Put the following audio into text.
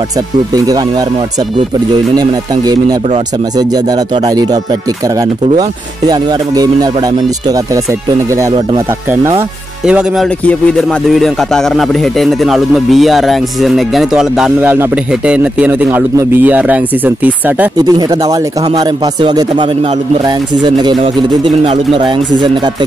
WhatsApp group link එක අනිවාර්යයෙන්ම WhatsApp group එකට join වෙන්න. එහෙම නැත්නම් Gaming Alpha WhatsApp message එකක් දාලා ඔයාලට ID top එක ටික් කරගන්න පුළුවන්. ඉතින් අනිවාර්යයෙන්ම Gaming Alpha Diamond Store එකත් එක්ක set වෙන්න කියලා යාළුවාට මතක් කරනවා. ඒ වගේම ඔයාලට කියපු විදිහටම අද වීඩියෝ එකෙන් කතා කරන අපිට හෙට එන්න තියෙන අලුත්ම BR rank season එක ගැන. ඉතින් ඔයාලා දන්නවා යාළුවනේ අපිට හෙට එන්න තියෙන ඉතින් අලුත්ම BR rank season 38. ඉතින් හෙට දවල් 1:00න් පස්සේ වගේ තමයි මෙන්න මේ අලුත්ම rank season එක එනවා කියලා. ඉතින් මෙන්න මේ අලුත්ම rank season එකත් එක්ක.